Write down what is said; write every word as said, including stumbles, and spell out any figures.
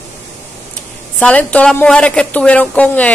Salen todas las mujeres que estuvieron con él.